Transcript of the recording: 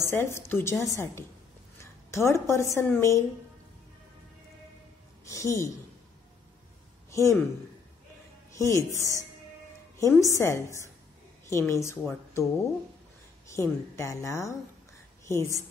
Self, तुझ्यासाठी. Third person male: he, him, his, himself. He means what? तो. Him त्याला, his.